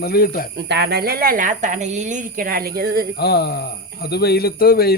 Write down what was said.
കിട്ടാൻ. തണലല്ല, തണലിലിരിക്കണം, അല്ലെങ്കിൽ അത് വെയിലത്ത്.